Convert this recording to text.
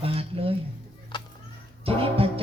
บาตรเลย ทีนี้พระเจ